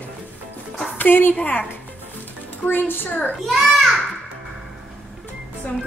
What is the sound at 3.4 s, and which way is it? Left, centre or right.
Speech, centre.